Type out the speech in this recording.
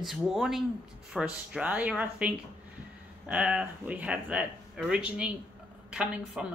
Warning for Australia, I think. We have that originally coming from